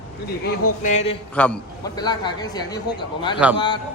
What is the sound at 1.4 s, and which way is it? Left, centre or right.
Speech, centre.